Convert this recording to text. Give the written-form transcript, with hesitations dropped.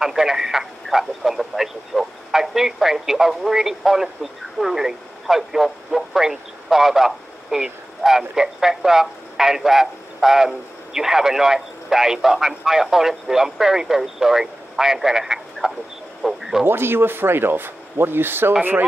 I'm going to have to cut this conversation short. I do thank you. I really, honestly, truly hope your friend's father gets better and that you have a nice day. But I honestly, I'm very, very sorry. I am going to have to cut this call short. What are you afraid of? What are you so afraid